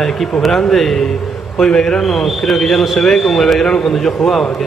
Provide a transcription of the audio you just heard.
Equipos grandes y hoy Belgrano creo que ya no se ve como el Belgrano cuando yo jugaba, que